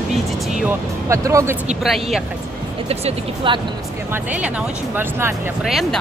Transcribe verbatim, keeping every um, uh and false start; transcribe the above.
Увидеть ее, потрогать и проехать. Это все-таки флагмановская модель, она очень важна для бренда.